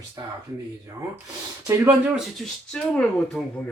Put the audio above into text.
것이다. 그런 얘기죠. 자, 일반적으로 지출 시점을 보통 보면.